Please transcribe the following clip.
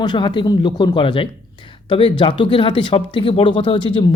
মানুষের হাতে এরকম লক্ষণ করা যায়। তবে জাতকের হাতে সবথেকে বড় কথা হচ্ছে যে